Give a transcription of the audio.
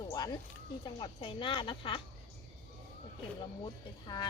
วนที่จังหวัดชัยนาทนะคะ มาเก็บละมุดไปทาน